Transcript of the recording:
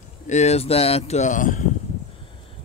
Is that